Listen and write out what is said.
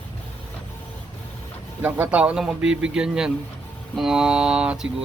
Ilang katao na mabibigyan yan? Mga siguro.